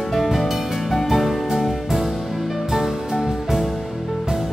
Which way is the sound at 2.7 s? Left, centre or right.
Centre.